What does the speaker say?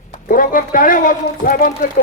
खरोखर टाळ्या वाजवून साहेबांचं.